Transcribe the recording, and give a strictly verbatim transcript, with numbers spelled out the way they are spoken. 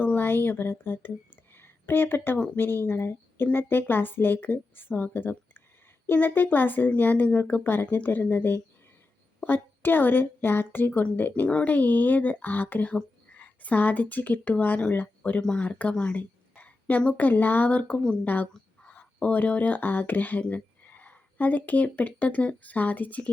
വബറകാതുഹു. പ്രിയപ്പെട്ട മുഅ്മിനീങ്ങളെ, ഇന്നത്തെ ക്ലാസ്സിലേക്ക് സ്വാഗതം. ഇന്നത്തെ ക്ലാസ്സിൽ ഞാൻ നിങ്ങൾക്ക് പറഞ്ഞു തരുന്നത് ഒറ്റ ഒരു രാത്രി കൊണ്ട് നിങ്ങളുടെ ഏത് ആഗ്രഹം സാധിച്ചു കിട്ടുവാനുള്ള ഒരു മാർഗമാണ്. നമുക്കെല്ലാവർക്കും ഉണ്ടാകും ഓരോരോ ആഗ്രഹങ്ങൾ. അതൊക്കെ പെട്ടെന്ന് സാധിച്ചു.